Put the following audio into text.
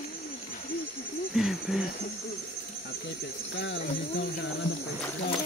Aquí hay pescado, estamos agarrando pescado.